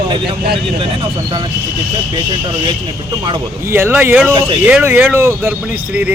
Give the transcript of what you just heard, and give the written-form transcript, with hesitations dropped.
ದಿನ ಮೂರನೇ ದಿನದನೇ ನಾವು ಸಂತಾನ ಚಿಕಿತ್ಸೆ ಪೇಷಂಟ್ ಅವರ ವಿವೇಚನೆ ಬಿಟ್ಟು ಮಾಡ್ಬೋದು. ಈ ಎಲ್ಲ ಏಳು ಏಳು ಏಳು ಗರ್ಭಿಣಿ ಸ್ತ್ರೀ.